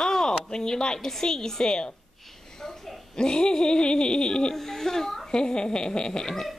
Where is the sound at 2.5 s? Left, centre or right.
Centre.